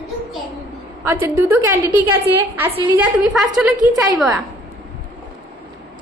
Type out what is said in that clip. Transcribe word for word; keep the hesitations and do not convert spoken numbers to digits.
আচ্ছা, দুধু ক্যান্ডি, ঠিক আছে। আর শ্রীনিজা, তুমি ফার্স্ট হলে কি চাইবা?